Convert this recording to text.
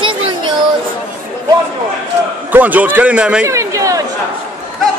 This one yours. Come on, George, get in there, mate. George.